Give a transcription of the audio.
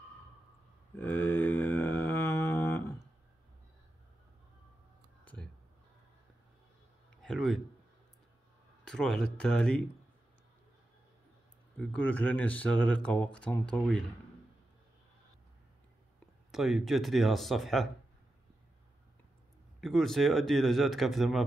طيب حلوين. تروح للتالي، يقولك لن يستغرق وقتا طويلا. طيب جت لي هالصفحة، يقول سيؤدي إلى زيادة كافة الملفات.